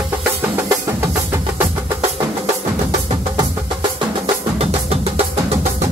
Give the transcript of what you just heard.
(no speech)